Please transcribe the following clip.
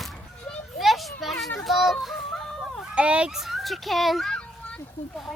Fish, vegetable, eggs, chicken.